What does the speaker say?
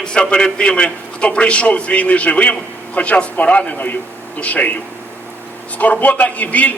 Перед тими, хто прийшов з війни живим, хоча з пораненою душею. Скорбота і біль.